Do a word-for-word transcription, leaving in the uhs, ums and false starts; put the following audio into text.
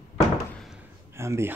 And behind.